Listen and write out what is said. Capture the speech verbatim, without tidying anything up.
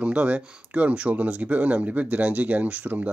Durumda ve görmüş olduğunuz gibi önemli bir dirence gelmiş durumda.